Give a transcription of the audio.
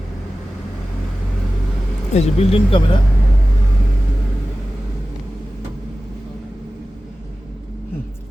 এই যে building camera.